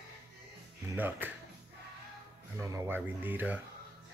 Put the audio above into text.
Nook. I don't know why we need a.